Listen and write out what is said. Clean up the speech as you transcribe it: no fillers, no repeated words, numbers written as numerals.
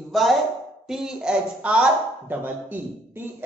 THREE, THREE।